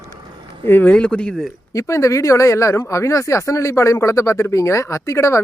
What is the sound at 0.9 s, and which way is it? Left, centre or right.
Speech, centre.